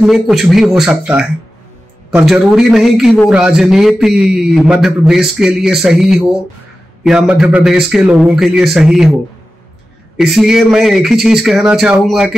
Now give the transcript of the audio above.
में कुछ भी हो सकता है, पर जरूरी नहीं कि वो राजनीति मध्य प्रदेश के लिए सही हो या मध्य प्रदेश के लोगों के लिए सही हो। इसलिए मैं एक ही चीज कहना चाहूंगा कि।